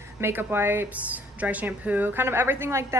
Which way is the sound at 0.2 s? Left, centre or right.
Centre.